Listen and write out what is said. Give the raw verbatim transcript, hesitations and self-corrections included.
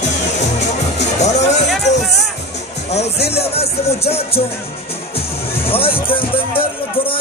Paramédicos, auxilian a este muchacho. Hay que entenderlo por ahí.